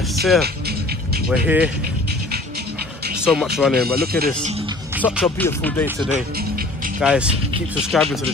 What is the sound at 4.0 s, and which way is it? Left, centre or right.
Speech, right.